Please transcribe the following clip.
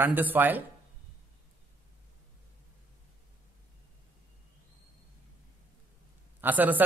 Run this file. As a result,